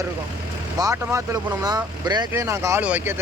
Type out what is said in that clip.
இருக்கும். வாட்டமாக திருப்பினோம்னா பிரேக்லேயே நான் கால் வைக்க.